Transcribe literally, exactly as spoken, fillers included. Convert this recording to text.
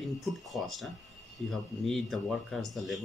Input cost, huh? You have need the workers, the labor.